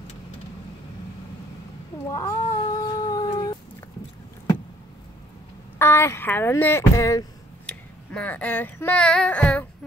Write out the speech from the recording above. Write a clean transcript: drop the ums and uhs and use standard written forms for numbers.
Wow. I have a man. My.